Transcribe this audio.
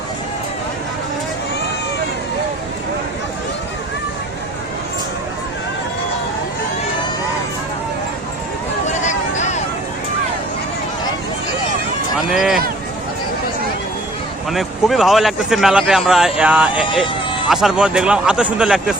মানে মানে খুবই ভালো লাগতেছে মেলাতে। আমরা আসার পর দেখলাম এত সুন্দর লাগতেছে।